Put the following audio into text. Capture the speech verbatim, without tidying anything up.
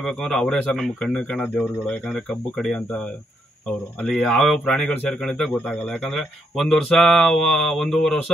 ಬೇಕು ಅಂದ್ರೆ ಅವರೇ ಸರ್ ನಮ್ಮ ಕಣ್ಣು ಕಾಣೋ ದೇವ್ರುಗಳು. ಯಾಕಂದರೆ ಕಬ್ಬು ಕಡಿ ಅಂತ ಅವರು ಅಲ್ಲಿ ಯಾವ್ಯಾವ ಪ್ರಾಣಿಗಳು ಸೇರ್ಕೊಂಡಿದ್ದ ಗೊತ್ತಾಗಲ್ಲ. ಯಾಕಂದರೆ ಒಂದು ವರ್ಷ, ಒಂದೂವರೆ ವರ್ಷ.